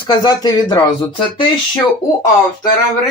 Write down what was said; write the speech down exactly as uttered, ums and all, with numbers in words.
Сказати відразу, це те, що у автора в